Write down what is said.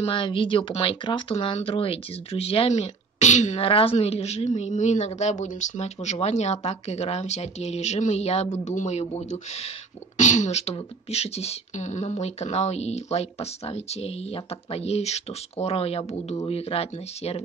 Снимаю видео по Майнкрафту на андроиде с друзьями на разные режимы, и мы иногда будем снимать выживание, а так играем всякие режимы. Я думаю, буду, что вы подпишетесь на мой канал и лайк поставите. И я так надеюсь, что скоро я буду играть на сервере.